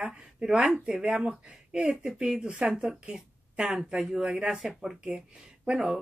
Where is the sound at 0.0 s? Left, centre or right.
Centre.